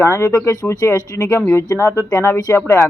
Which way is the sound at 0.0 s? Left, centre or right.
Left.